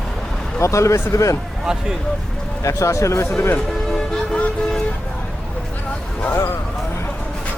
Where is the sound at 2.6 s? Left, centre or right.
Left.